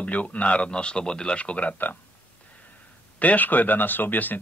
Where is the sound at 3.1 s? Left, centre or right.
Left.